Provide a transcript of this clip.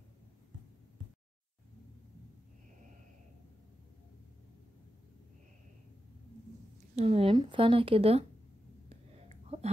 تمام. فأنا كده.